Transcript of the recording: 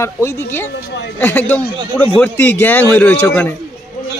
আর ওইদিকে একদম পুরো ভর্তি গ্যাং হয়ে রয়েছে ওখানে।